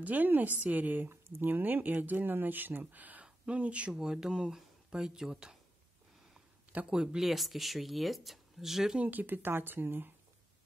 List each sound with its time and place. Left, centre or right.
0.0 s speech: right
6.9 s speech: centre
9.0 s speech: right